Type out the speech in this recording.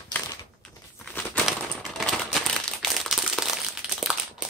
(no speech)